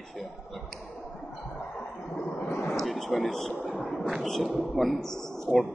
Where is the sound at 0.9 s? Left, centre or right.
Left.